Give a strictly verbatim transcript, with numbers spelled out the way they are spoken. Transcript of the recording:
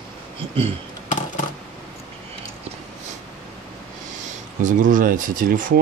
Загружается телефон.